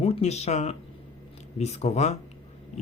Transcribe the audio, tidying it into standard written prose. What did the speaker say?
Могутніша військова.